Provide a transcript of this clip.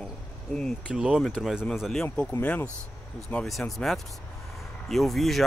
1 quilômetro mais ou menos ali, um pouco menos, uns 900 metros. E eu vi já.